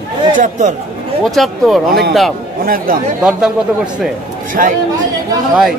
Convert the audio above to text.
75। 75, অনেক দাম। অনেক দাম। দরদাম কত করছে? 60। 60।